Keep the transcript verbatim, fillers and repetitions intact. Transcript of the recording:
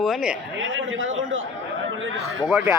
అని ఒకటి.